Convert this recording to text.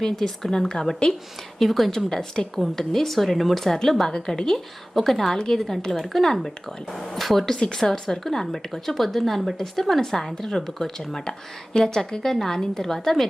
బియ్యం తీసుకున్నాను కాబట్టి ఇవి కొంచెం డస్ట్ ఎక్కువ ఉంటుంది. సో 2-3 సార్లు బాగా కడిగి ఒక 4-5 గంటల వరకు నానబెట్టుకోవాలి. 4 to 6 hours వరకు నానబెట్టుకోవచ్చు. పొద్దున్న నానబెట్టేస్తే మనం సాయంత్రం రుబ్బుకోవచ్చు అనమాట. ఇలా చక్కగా నానిన తర్వాత మీరు